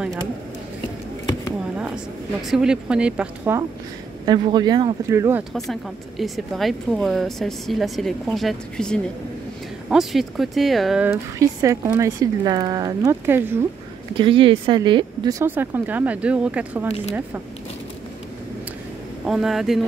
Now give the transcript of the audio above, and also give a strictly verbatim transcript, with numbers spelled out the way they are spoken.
Grammes. Voilà. Donc si vous les prenez par trois, elles vous reviennent en fait le lot à trois cinquante. Et c'est pareil pour euh, celle-ci, là c'est les courgettes cuisinées. Ensuite, côté euh, fruits secs, on a ici de la noix de cajou grillée et salée, deux cent cinquante grammes à deux euros quatre-vingt-dix-neuf. On a des noix.